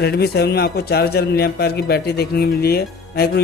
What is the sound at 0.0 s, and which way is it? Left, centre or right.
A man's voice, left.